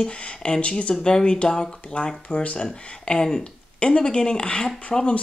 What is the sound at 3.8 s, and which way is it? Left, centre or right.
Speech, left.